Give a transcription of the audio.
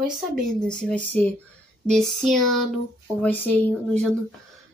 Vai saber, né, se vai ser nesse ano ou vai ser nos anos.